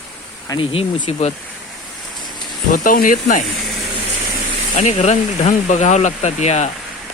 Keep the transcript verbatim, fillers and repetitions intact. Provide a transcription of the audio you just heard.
आणि ही मुसीबत स्वतःहून येत नाही. अनेक रंग ढंग बघावं लागतात या.